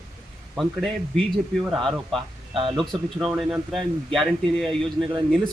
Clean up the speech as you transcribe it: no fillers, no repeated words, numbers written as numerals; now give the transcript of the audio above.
ಒಂದ್ ಕಡೆ ಬಿಜೆಪಿಯವರ ಆರೋಪ, ಲೋಕಸಭೆ ಚುನಾವಣೆ ನಂತರ ಗ್ಯಾರಂಟಿ ಯೋಜನೆಗಳನ್ನು.